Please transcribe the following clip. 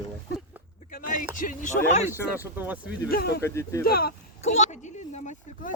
Так она их еще не А я мы шугается. вчера что-то у вас видели, столько детей. Да. Ходили на мастер-класс.